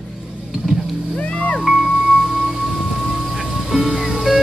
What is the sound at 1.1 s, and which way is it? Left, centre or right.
Music, left.